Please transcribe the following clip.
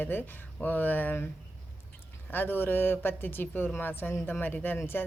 அது ஒரு 10 GB ஒரு மாதம் இந்த மாதிரி தான் இருந்துச்சு.